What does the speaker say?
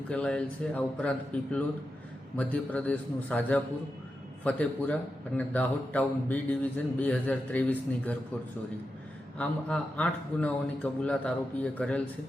ઉકેલાયેલ છે. આ ઉપરાંત પીપલોદ, મધ્યપ્રદેશનું શાજાપુર, ફતેપુરા અને દાહોદ town B division 2023ની ઘરફોડ ચોરી. આમ આ 8 ગુનાઓની કબૂલાત આરોપીએ કરેલ છે.